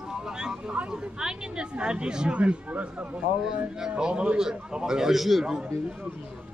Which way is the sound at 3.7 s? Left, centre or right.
Centre.